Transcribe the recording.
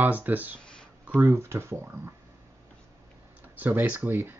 Cause this groove to form. So basically,